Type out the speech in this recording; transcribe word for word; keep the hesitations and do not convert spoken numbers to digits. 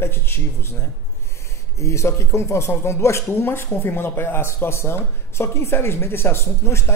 Repetitivos, né? E só que como são duas turmas confirmando a situação, só que infelizmente esse assunto não está